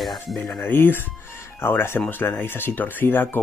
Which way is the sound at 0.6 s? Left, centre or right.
Left.